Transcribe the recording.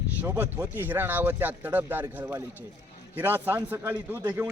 शोभत होती हिरा नाव त्या तडफदार घरवालीचे. हिरा सांज सकाळी दूध घेऊन.